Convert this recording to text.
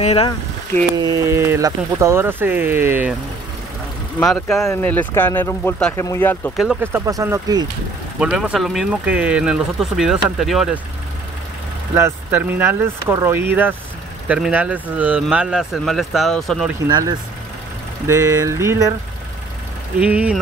Era que la computadora se marca en el escáner un voltaje muy alto. ¿Qué es lo que está pasando aquí? Volvemos a lo mismo que en los otros videos anteriores. Las terminales corroídas, terminales malas, en mal estado, son originales del dealer y